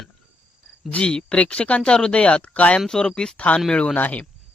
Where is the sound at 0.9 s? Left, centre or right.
Centre.